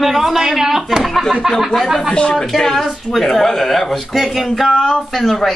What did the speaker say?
All night now. Everything. The weather forecast with the Yeah, the weather, that was cool. picking golf and the right.